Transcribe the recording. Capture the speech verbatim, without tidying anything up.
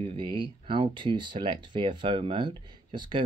V, how to select V F O mode. Just go